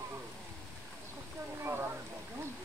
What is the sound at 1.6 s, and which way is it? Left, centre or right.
Rain, right.